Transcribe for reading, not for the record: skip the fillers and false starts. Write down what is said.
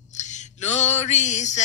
Lórí.